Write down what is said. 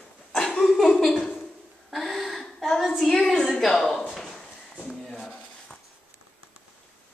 That was years ago. Yeah.